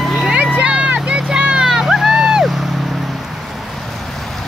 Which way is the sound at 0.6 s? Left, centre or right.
Right.